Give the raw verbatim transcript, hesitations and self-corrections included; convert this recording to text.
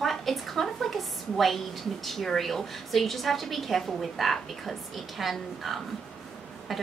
It's kind of like a suede material, so you just have to be careful with that because it can, um, I don't